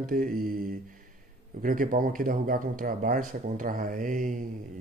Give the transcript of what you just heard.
Y yo creo que Palma quiere jugar contra Barça, contra Jaén.